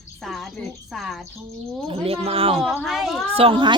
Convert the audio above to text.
สาธุ สาธุ เรียกมาเอา ขอให้ ส่องหา